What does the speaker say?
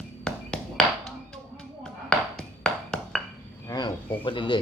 อ้าว คลุกไปเรื่อย